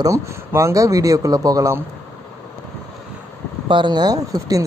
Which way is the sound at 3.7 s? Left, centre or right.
Right.